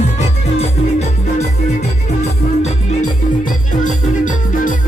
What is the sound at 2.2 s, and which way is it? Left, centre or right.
Music, left.